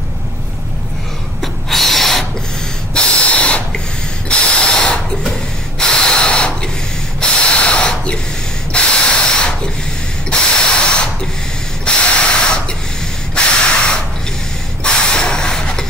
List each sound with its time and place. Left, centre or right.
1.4 s snort: centre
2.9 s snort: centre
4.3 s spray: centre
5.8 s a sound: centre
7.2 s spray: centre
14.8 s a sound: centre